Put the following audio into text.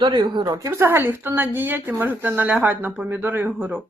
І огірок. І взагалі, хто на дієті, можете налягати на помідори і огірок.